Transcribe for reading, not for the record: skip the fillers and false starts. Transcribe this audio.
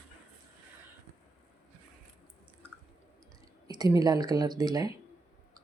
इथे मी लाल कलर दिला आहे.